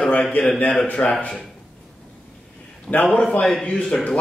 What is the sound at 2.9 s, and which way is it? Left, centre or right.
A man's voice, centre.